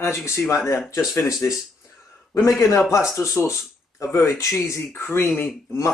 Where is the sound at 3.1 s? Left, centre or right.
Left.